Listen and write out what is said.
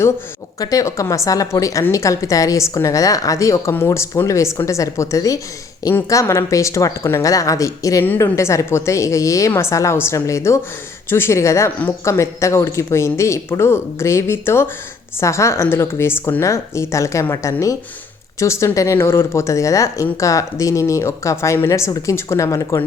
ఒక్కటే ఒక మసాలా పొడి అన్నీ కలిపి తయారు చేసుకున్నా కదా, అది ఒక 3 స్పూన్లు వేసుకుంటే సరిపోతుంది. ఇంకా మనం పేస్ట్ పట్టుకున్నాం కదా, అది ఈ రెండు ఉంటే సరిపోతాయి. ఇక ఏ మసాలా అవసరం లేదు. చూసిరు కదా, ముక్క మెత్తగా ఉడికిపోయింది. ఇప్పుడు గ్రేవీతో సహా అందులోకి వేసుకున్న ఈ తలకాయ మటన్ని చూస్తుంటేనే నోరు ఊరిపోతుంది కదా. ఇంకా దీనిని ఒక 5 మినిట్స్ ఉడికించుకున్నాం అనుకోండి.